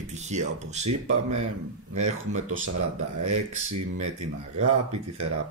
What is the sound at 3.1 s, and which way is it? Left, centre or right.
Speech, right.